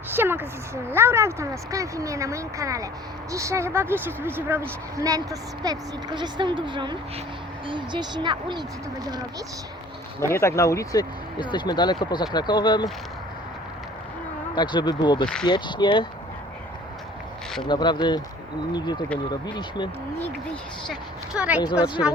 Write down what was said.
Siemanko, z tej strony Laura, witam was w kolejnym filmie na moim kanale. Dzisiaj chyba wiecie, co będziemy robić Mentos z Pepsi, tylko że z tą dużą. I gdzieś na ulicy to będziemy robić. No nie tak na ulicy, jesteśmy daleko poza Krakowem, tak żeby było bezpiecznie. Tak naprawdę nigdy tego nie robiliśmy. Nigdy jeszcze. Wczoraj No i tylko z zobaczymy.